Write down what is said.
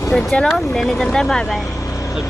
तो चलो लेने चलते हैं, बाय बाय।